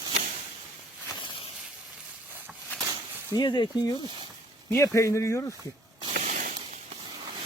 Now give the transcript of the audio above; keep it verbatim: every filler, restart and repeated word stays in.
Niye zeytin yiyoruz? Niye peynir yiyoruz ki?